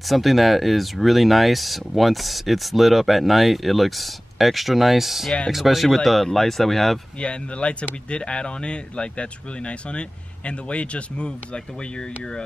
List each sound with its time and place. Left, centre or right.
0.0 s speech: centre
6.3 s speech: centre
7.2 s speech: left